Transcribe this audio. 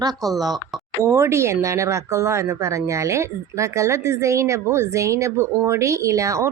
റക്കല്ലോ ഓടി എന്നാണ് റക്കല്ലോ എന്ന് പറഞ്ഞാൽ. റക്കലത്ത് സൈനബു, സൈനബ് ഓടി, ഇല.